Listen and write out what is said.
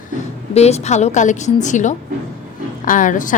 বেশ ভালো কালেকশন ছিল। আর